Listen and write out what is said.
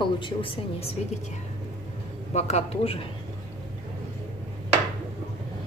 Получился низ, видите? Бока тоже.